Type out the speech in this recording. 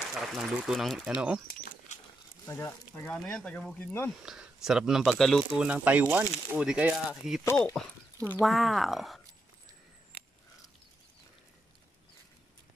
Sarap ng luto ng ano oh. Taga ano yan, taga Bukidnon. Sarap ng pagkaluto ng Taiwan o di kaya hito. Wow.